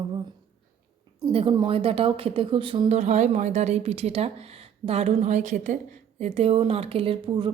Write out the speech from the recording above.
দেখুন ময়দাটাও খেতে খুব সুন্দর হয়, ময়দার এই পিঠেটা দারুণ হয় খেতে। এতেও নারকেলের পুর।